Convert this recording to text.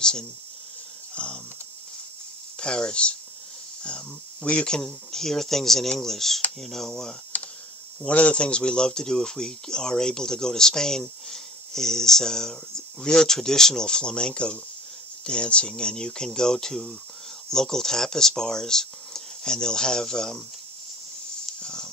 In Paris, where you can hear things in English. One of the things we love to do if we are able to go to Spain is real traditional flamenco dancing, and you can go to local tapas bars and they'll have